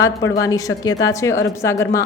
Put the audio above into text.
પડવાની શક્યતા છે. અરબ સાગરમાં.